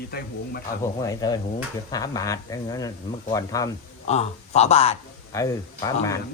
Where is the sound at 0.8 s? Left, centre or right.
Centre.